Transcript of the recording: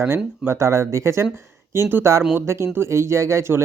জানেন বা তারা দেখেছেন, কিন্তু তার মধ্যে কিন্তু এই জায়গায় চলে।